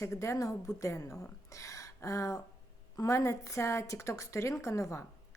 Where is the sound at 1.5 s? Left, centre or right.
Left.